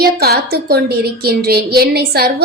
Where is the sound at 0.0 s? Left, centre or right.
Right.